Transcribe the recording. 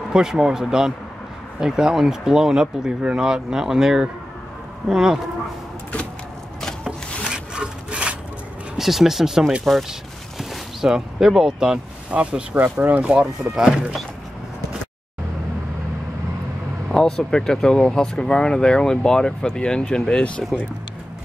Push mowers are done. I think that one's blown up, believe it or not, and that one there, I don't know. It's just missing so many parts. So they're both done. Off the scrapper. I only bought them for the Packers. I also picked up the little Husqvarna there. Only bought it for the engine, basically.